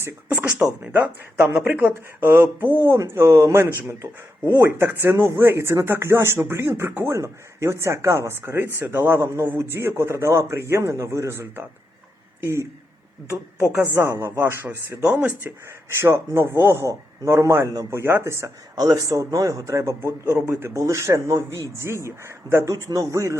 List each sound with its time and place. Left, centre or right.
0.8 s a man's voice: right
7.1 s a man's voice: right
13.7 s a man's voice: right
16.0 s a man's voice: right
18.8 s a man's voice: right
19.0 s speech: right